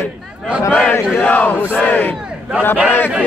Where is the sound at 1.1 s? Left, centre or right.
Centre.